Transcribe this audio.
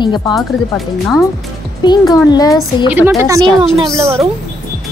நீங்கள் பார்க்குறது பார்த்தீங்கன்னா பீங்கானில் செய்யப்பட்ட இது மட்டும் தனியாக வாங்கினா எவ்வளோ வரும்?